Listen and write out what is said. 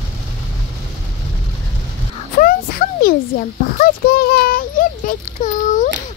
Friends, हम museum पहुंच गए हैं, ये देखो।